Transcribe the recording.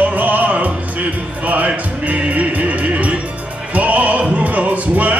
Arms invite me, for who knows where.